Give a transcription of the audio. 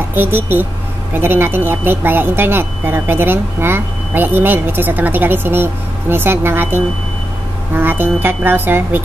ADP. Pwede rin natin i-update via internet, pero pwede rin na via email, which is automatically sinisend ng ating chart browser.